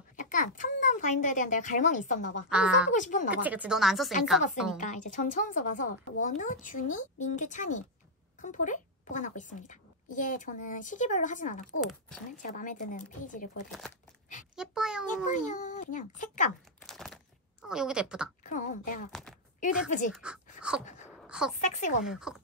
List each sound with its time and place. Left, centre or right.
0.1 s a child's voice: left
2.5 s speech: centre
2.9 s speech: left
3.3 s speech: centre
4.7 s a woman's voice: left
11.8 s speech: centre
12.3 s speech: left
14.5 s a sound: centre
15.2 s speech: centre
16.8 s a sound: centre
18.4 s speech: left
20.1 s speech: centre
21.5 s speech: centre
22.0 s speech: centre